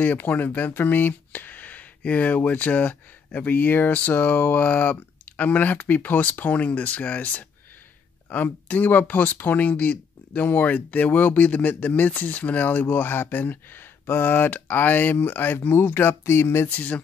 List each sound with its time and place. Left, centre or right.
0.0 s speech: left
16.6 s speech: left